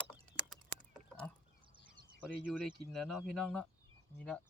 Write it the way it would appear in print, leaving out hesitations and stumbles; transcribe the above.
เอา พอได้อยู่ได้กินแล้วเนาะพี่น้องเนาะ นี่ละ